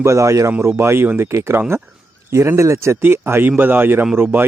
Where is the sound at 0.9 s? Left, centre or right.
Right.